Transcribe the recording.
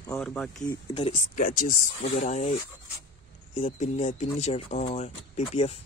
और बाकी इधर स्क्रैचेस वगैरह है, इधर पिन्नी चढ़ और PPF।